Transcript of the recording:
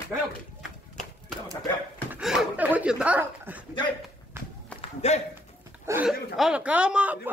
Eu vou te dar. Me dê. Me dê. Calma, calma.